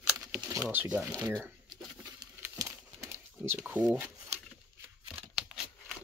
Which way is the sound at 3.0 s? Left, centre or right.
Right.